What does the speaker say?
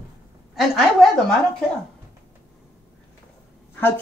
And I wear them, I don't care. How